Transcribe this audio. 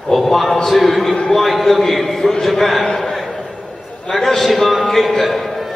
On mat 2 in white nogi from Japan, Nagashima Keita.